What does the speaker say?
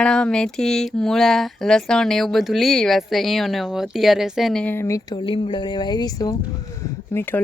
મેથી, મૂળા, લસણ એવું બધું લઈ આવ્યા છે. અને અત્યારે છે ને મીઠો લીમડો લેવા આવીશું. મીઠો.